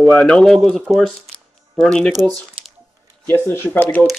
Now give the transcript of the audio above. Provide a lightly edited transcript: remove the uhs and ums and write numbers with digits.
No logos, of course. Bernie Nicholls. Guessing it should probably go